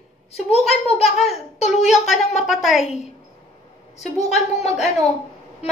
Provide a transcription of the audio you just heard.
Subukan mo, baka tuluyan ka nang mapatay. Subukan mong mag-ano,